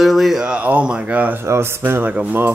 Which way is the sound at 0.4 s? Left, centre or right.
Centre.